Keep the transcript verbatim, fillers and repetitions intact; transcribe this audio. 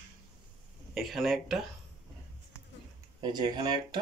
এখানে একটা, এই যে এখানে একটা।